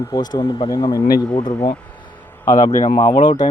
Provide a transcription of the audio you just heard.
Post வந்து பார்த்திங்கன்னா நம்ம இன்றைக்கி போட்டிருப்போம். அது அப்படி நம்ம அவ்வளோ டைம்.